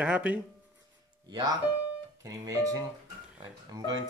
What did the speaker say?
Happy? Yeah, can you imagine? I'm going